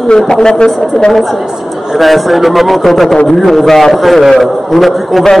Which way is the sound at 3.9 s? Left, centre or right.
Centre.